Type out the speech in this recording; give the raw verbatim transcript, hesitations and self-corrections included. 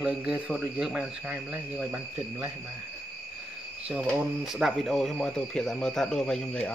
លើគេធ្វើដូចយើងបានឆ្ងាយម្លេះយើងឲ្យបានចិត្តម្លេះបាទសូមបងប្អូនស្ដាប់វីដេអូខ្ញុំមកទៅភាសាមើលតើដូចអ្វីខ្ញុំនិយាយ។